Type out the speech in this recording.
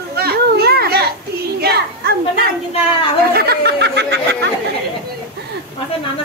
2, 3, 4. Menang kita. Masa Nana.